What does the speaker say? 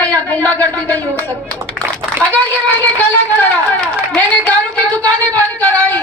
यहाँ गुंडागर्दी नहीं हो सकती। अगर ये मैंने गलत करा, मैंने दारू की दुकानें बंद कराई।